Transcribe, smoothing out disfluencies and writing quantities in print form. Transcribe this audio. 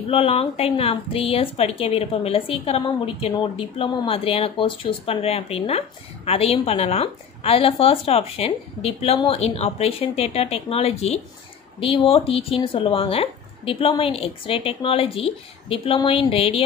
இவ்வளோ long time நான் 3 years படிக்க விருப்பம் இல்லை, சீக்கிரமாக முடிக்கணும், டிப்ளமோ மாதிரியான கோர்ஸ் சூஸ் பண்ணுறேன் அப்படின்னா அதையும் பண்ணலாம். அதில் first option diploma in operation theatre technology, டிஓடிடின்னு சொல்லுவாங்க. Diploma in X-ray technology, diploma in radio.